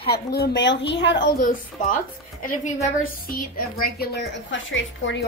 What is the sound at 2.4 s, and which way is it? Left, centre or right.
A woman's voice, left.